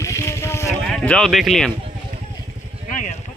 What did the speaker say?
जाओ देख लियन।